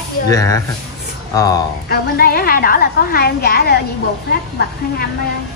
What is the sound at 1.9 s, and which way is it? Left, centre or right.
A woman's voice, left.